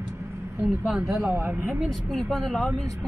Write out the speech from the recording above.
ꯄꯨꯡ 8ꯗ ꯂꯥꯛꯑꯣ ꯍꯥꯏꯕꯅꯤ꯫ ꯍꯦ, ꯃꯤꯟꯁ ꯄꯨꯡ 8ꯗ ꯂꯥꯛꯑꯣ, ꯃꯤꯟꯁ ꯄꯨꯡ